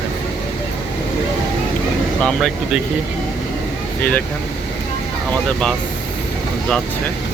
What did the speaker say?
তো আমরা একটু দেখি, এই দেখেন আমাদের বাস যাচ্ছে।